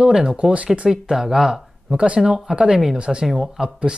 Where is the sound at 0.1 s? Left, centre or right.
Centre.